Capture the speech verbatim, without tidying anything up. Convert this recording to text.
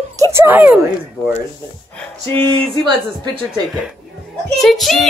Keep trying. Oh, he's bored. Cheese. He wants his picture taken. Okay. Say cheese.